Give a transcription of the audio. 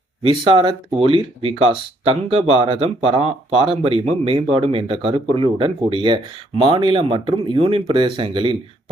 விசாரத் ஒளிர் விகாஸ் தங்க பாரதம் பாரம்பரியமும் மேம்பாடும் என்ற கருப்பொருளுடன் கூடிய மாநில மற்றும் யூனியன் பிரதேசங்களின்.